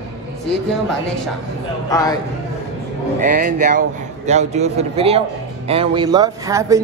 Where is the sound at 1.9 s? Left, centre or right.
Centre.